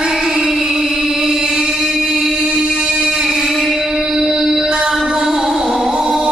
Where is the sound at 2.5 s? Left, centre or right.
Centre.